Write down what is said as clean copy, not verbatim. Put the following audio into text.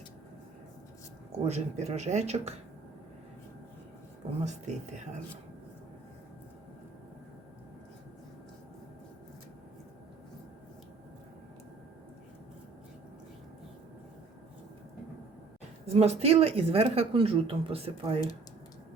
Кожен пірожечок помастити гарно. Змастила і зверху кунжутом посипаю.